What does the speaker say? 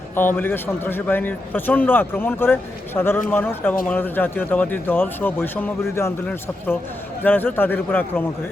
আওয়ামী লীগের সন্ত্রাসী বাহিনী প্রচণ্ড আক্রমণ করে সাধারণ মানুষ এবং বাংলাদেশ জাতীয়তাবাদী দল সহ বৈষম্য বিরোধী আন্দোলনের ছাত্র যারা ছিল তাদের উপর আক্রমণ করে।